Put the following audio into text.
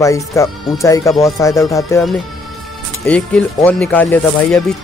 भाई इसका ऊंचाई का बहुत फ़ायदा उठाते हुए हमने एक किल और निकाल लिया था भाई। अभी।